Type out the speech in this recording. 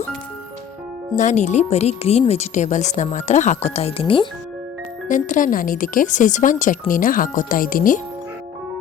ನಾನಿಲ್ಲಿ ಬರೀ ಗ್ರೀನ್ ವೆಜಿಟೇಬಲ್ಸ್ನ ಮಾತ್ರ ಹಾಕೋತಾ ಇದ್ದೀನಿ. ನಂತರ ನಾನಿದಕ್ಕೆ ಸೆಜ್ವಾನ್ ಚಟ್ನಿನ ಹಾಕೋತಾ ಇದ್ದೀನಿ.